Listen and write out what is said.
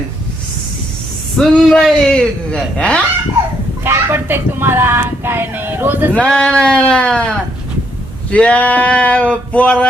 सुनबाई हा? काय पडतंय तुम्हाला काय नाही रोजच. नाही नाही नाही, त्या पोरा.